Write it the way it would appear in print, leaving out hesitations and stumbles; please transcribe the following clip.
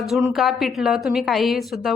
झुणका, पिठलं तुम्ही काही सुद्धा.